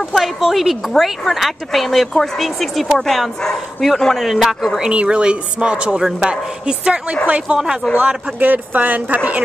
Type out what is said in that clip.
Playful. He'd be great for an active family. Of course, being 64 pounds, we wouldn't want him to knock over any really small children, but he's certainly playful and has a lot of good, fun puppy energy.